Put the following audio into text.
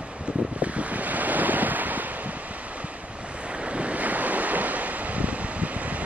(no speech)